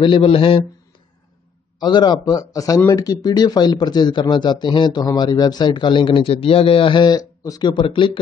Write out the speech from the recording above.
Available हैं। अगर आप असाइनमेंट की PDF file purchase करना चाहते हैं तो हमारी वेबसाइट का लिंक नीचे दिया गया है, उसके ऊपर क्लिक।